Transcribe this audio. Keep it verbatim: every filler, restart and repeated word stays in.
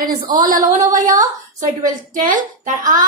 Is all alone over here. So it will tell that I.